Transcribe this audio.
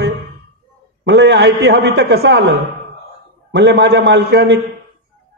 म्हणलं, हे IT hub इथं कसं आलं? म्हणले, माझ्या मालकाने.